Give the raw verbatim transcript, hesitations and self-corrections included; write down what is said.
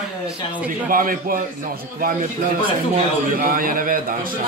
J'ai couvert mes poids, non, j'ai couvert mes plats, c'est moi, durant, il y en avait dans le champ.